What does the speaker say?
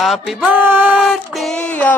Happy birthday.